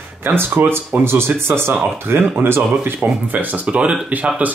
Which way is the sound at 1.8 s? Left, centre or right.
Right.